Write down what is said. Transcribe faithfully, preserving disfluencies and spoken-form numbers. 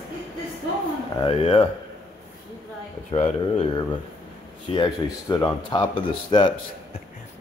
Get this going. Uh, yeah. She's like, I tried earlier, but she actually stood on top of the steps.